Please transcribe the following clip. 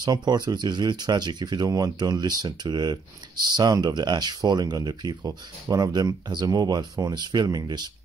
Some part of it is really tragic. If you don't want, don't listen to the sound of the ash falling on the people. One of them has a mobile phone, is filming this.